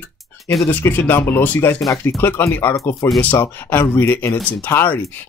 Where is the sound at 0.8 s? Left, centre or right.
Left.